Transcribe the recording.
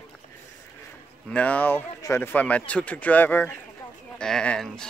Now, try to find my tuk-tuk driver and